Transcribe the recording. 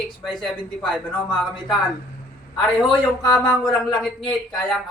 By 75, ano mga kamital. Areho yung kamang walang langit-ngit, kayang.